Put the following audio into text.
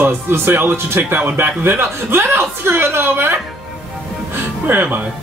Let's say I'll let you take that one back, and then I'll screw it over! Where am I?